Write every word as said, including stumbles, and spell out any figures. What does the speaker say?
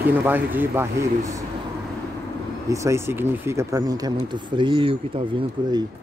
Aqui no bairro de Barreiros. Isso aí significa pra mim que é muito frio que tá vindo por aí.